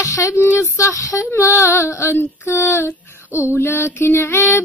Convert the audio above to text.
حبني صح ما أنكر، ولكن عيب.